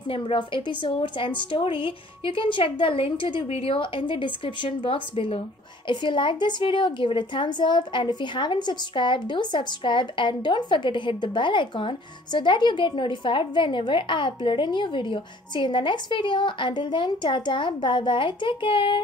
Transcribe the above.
Number of episodes and story, you can check the link to the video in the description box below. If you like this video, give it a thumbs up, and if you haven't subscribed, do subscribe and don't forget to hit the bell icon so that you get notified whenever I upload a new video. See you in the next video. Until then, tata, bye bye, take care.